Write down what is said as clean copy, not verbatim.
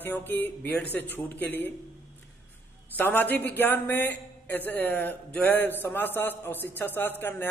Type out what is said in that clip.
की बीएड से छूट के लिए। सामाजिक विज्ञान में जो है समाजशास्त्र और शिक्षा शास्त्र का नया।